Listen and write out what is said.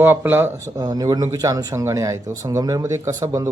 आपला निवडणुकीच्या अनुषंगाने आहे तो संगमनेरमध्ये कसा बंदोबस्त?